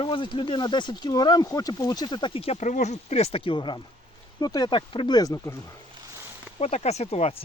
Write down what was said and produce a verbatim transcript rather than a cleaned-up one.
Привозить людина десять кілограмів, хоче отримати так, як я привожу триста кілограмів. Ну, то я так приблизно кажу. Ось така ситуація.